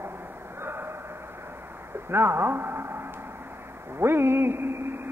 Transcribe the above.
Now, we